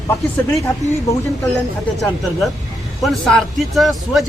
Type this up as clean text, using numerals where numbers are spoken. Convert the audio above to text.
बाकी सगळी खाती बहुजन कल्याण खात्याच्या अंतर्गत, पण सारथीचं.